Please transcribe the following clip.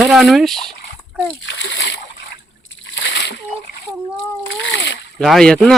अन्वेष. हा येत ना.